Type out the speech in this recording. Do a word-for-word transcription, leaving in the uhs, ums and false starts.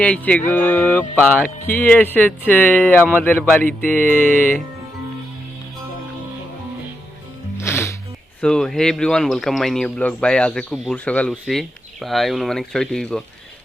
এসে গো, পাখি এসেছে আমাদের বাড়িতে। So hey everyone, welcome my new blog. ভাই, আজ খুব ভোর সকাল উঠছি, প্রায় অনুমানিক ছয়টা হইব।